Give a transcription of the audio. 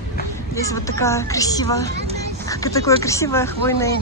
Здесь вот такая красивая, такое красивое хвойное.